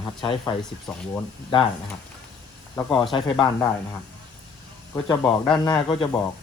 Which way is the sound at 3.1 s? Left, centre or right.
Centre.